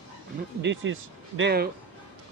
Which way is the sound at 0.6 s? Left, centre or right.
Right.